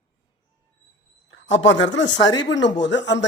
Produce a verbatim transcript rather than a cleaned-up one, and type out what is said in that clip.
அப்போ அந்த இடத்துல சரிவுன்னும் போது அந்த